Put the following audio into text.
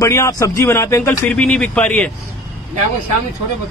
बढ़िया आप सब्जी बनाते हैं अंकल, फिर भी नहीं बिक पा रही है। आपके सामने छोटे।